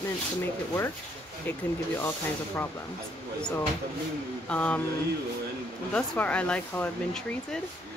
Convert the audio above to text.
To make it work, it can give you all kinds of problems. So thus far I like how I've been treated.